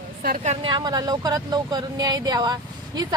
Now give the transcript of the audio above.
सरकारने आम्हाला लवकरात लवकर न्याय द्यावा हीच.